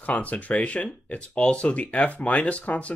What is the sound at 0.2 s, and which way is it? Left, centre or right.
Speech, left.